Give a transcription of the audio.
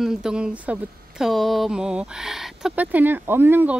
운동서부터 뭐 텃밭에는 없는 거.